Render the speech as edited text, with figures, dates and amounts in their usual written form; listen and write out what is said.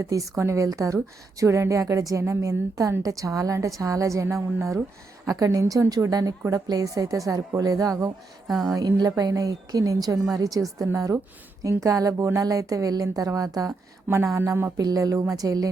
తీసుకొని వెళ్తారు. చూడండి అక్కడ జనం ఎంత అంటే చాలా అంటే చాలా జనం ఉన్నారు. అక్కడ నించొని చూడడానికి కూడా ప్లేస్ అయితే సరిపోలేదు. అగో ఇండ్ల పైన ఎక్కి నించొని మరీ చూస్తున్నారు. ఇంకా అలా బోనాలు అయితే వెళ్ళిన తర్వాత మా నాన్న, మా పిల్లలు, మా చెల్లి.